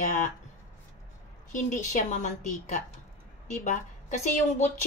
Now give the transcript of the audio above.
Hindi siya mamantika, 'di ba? Kasi yung butchi.